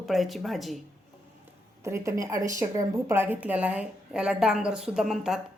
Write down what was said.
भोपळ्याची भाजी. तर इथं मी 250 ग्रॅम भोपळा घेतलेला आहे. याला डांगरसुद्धा म्हणतात.